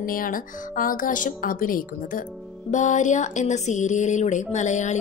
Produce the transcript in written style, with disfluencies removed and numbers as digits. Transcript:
തന്നെയാണ് ആകാശും അഭിനയിക്കുന്നത്. ഭാര്യ എന്ന സീരിയലിലൂടെ മലയാളി.